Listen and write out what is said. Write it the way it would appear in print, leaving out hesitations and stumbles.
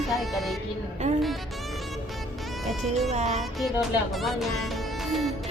ใช่ก็ได้กิน เออ ก็ถือว่า ขี่รถแล้วก็บ่ย่าง